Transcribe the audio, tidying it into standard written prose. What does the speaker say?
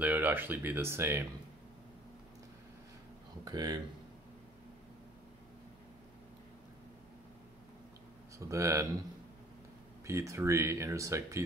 They would actually be the same. Okay. So then P3 intersect P.